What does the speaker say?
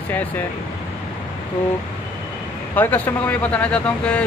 S है। तो हर customer को मैं ये बताना चाहता हूँ कि।